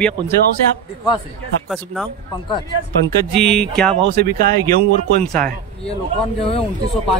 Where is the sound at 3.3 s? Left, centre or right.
Centre.